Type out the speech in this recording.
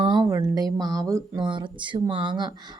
മാവുണ്ട്, മാവ് നിറച്ച് മാങ്ങ.